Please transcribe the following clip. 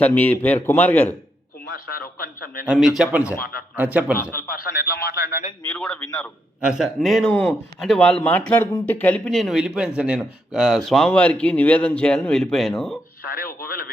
Sir మీ పేరు కుమార్ గారు. Kumar sir, ఒక్క నిమిషం, నేను మీరు చెప్పండి సార్. మాట్లాడుతున్నాను. చెప్పండి సార్. అసలు పర్సన్ ఎట్లా మాట్లాడినా అనేది మీరు కూడా విన్నారు. సార్ నేను అంటే వాళ్ళు మాట్లాడుకుంటే కలిపి నేను వెళ్ళిపోయాను సార్. నేను స్వామివారికి నివేదన చేయాలని వెళ్ళిపోయాను. సరే, ఒకవేళ.